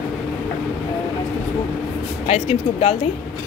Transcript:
Ice cream scoop डाल दें।